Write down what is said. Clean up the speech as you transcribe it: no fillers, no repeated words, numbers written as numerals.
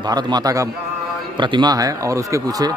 भारत माता का प्रतिमा है और उसके पीछे।